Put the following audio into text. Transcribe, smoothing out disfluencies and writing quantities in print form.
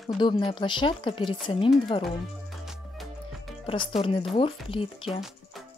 Удобная площадка перед самим двором. Просторный двор в плитке.